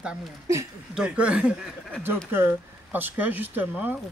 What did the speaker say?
Ta mwen. Donk, paske jistèman, ou